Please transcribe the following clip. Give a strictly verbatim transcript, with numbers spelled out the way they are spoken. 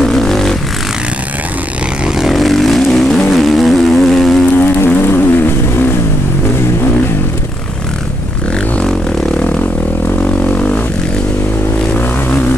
(no speech)